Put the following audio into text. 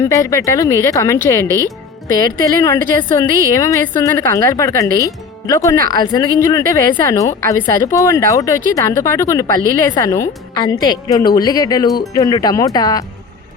ఏం పేరు పెట్టాలో మీరే కామెంట్ చేయండి. పేరు తెలియని వంట చేస్తుంది, ఏమేమి వేస్తుందని కంగారు పడకండి. ఇంట్లో కొన్ని అలసంద గింజలు ఉంటే వేశాను, అవి సరిపోవని డౌట్ వచ్చి దాంతోపాటు కొన్ని పల్లీలు వేసాను. అంతే. 2 ఉల్లిగడ్డలు, 2 టమోటా.